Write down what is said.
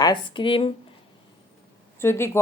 Ice cream যদি।